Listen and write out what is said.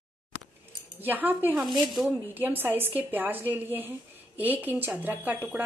यहाँ पे हमने 2 मीडियम साइज के प्याज ले लिए हैं, 1 इंच अदरक का टुकड़ा।